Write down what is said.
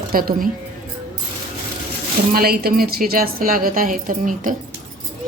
शकता तुम्ही. तर मला इथं मिरची जास्त लागत आहे, तर मी इथं.